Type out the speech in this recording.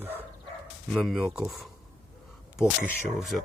Намеков. Поки що, во всякому.